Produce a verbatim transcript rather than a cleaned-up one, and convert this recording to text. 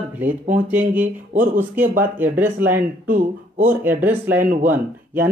Village पहुंचेंगे और उसके बाद address line to और address line one यानी।